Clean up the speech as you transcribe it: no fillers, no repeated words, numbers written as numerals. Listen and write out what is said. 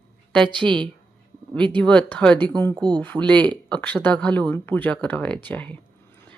त्याची विधिवत हळदी कुंकू, फुले, अक्षदा घालून पूजा करावयाची आहे.